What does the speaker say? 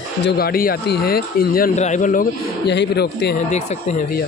जो गाड़ी आती है इंजन ड्राइवर लोग यहीं पे रोकते हैं, देख सकते हैं भैया।